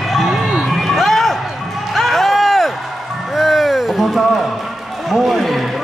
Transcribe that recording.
បង្គោលស1។